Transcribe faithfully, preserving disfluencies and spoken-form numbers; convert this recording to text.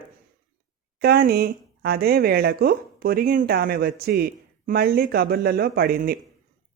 కానీ అదే వేళకు పొరిగింటామె వచ్చి మళ్ళీ కబుర్లలో పడింది.